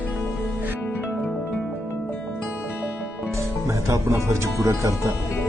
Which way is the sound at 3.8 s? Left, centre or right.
Right.